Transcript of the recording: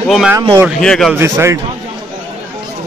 वो मैम और ये गर्ल्स इस साइड।